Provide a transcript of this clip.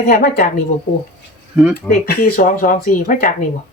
แท้ๆมาจากนี่บ่ปู่ หืม เลขที่224มาจากนี่บ่